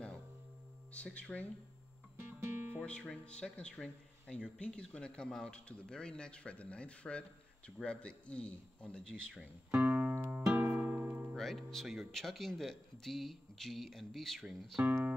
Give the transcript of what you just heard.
Now, sixth string, fourth string, second string, and your pinky is going to come out to the very next fret, the ninth fret, to grab the E on the G string. Right? So you're chucking the D, G, and B strings.